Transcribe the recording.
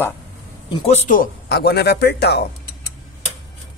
Encostou. Agora nós vai apertar, ó.